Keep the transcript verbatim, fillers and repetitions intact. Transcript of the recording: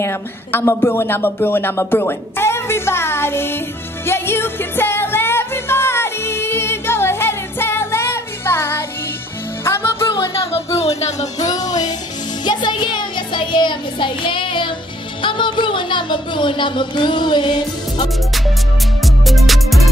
Am. I'm a Bruin, I'm a Bruin, I'm a Bruin. Everybody, yeah, you can tell everybody. Go ahead and tell everybody. I'm a Bruin, I'm a Bruin, I'm a Bruin. Yes, I am, yes, I am, yes, I am. I'm a Bruin, I'm a Bruin, I'm a Bruin.